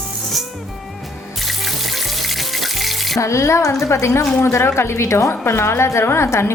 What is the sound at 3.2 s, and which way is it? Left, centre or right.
A woman's voice, left.